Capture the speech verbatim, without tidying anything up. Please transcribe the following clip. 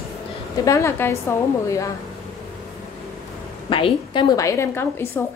Tiếp đó là cây số mười bảy. Cây mười bảy ở đây em có một i ét ô.